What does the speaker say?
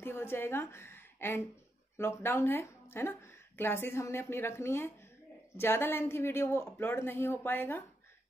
हो जाएगा and lockdown है, है ना, क्लासेस हमने अपनी रखनी है, ज़्यादा लेंथी वीडियो वो अपलोड नहीं हो पाएगा।